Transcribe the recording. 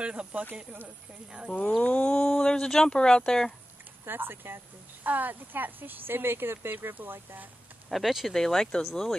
Put it in a bucket. It was crazy. Oh, there's a jumper out there. That's the catfish. The catfish. They make it a big ripple like that. I bet you they like those lily.